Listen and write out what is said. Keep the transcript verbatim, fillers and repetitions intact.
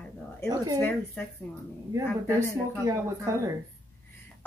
Though. It looks Okay. very sexy on me. I've Yeah, but there's done it a couple of smoky eye with color. times.